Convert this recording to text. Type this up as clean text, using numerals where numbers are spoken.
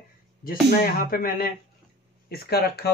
जिसमें यहाँ पे मैंने इसका रखा।